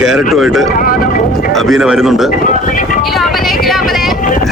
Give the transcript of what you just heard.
ക്യാരറ്റുമായിട്ട് അബീന വരുന്നുണ്ട്.